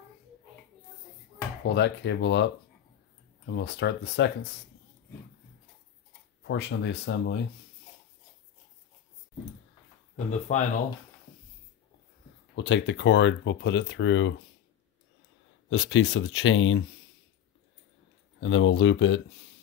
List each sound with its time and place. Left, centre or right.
1.6 s speech: left
3.4 s speech: left
6.4 s speech: left
10.5 s speech: left
12.5 s speech: left
15.7 s speech: left
18.4 s speech: left